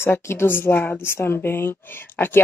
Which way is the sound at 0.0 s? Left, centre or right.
Left.